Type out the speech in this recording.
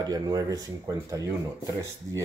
Área 951 310.